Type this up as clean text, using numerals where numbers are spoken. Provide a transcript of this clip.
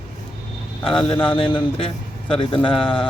ಅಲ್ಲಿ ನಾನೇನೆಂದರೆ, ಸರ್, ಇದನ್ನು.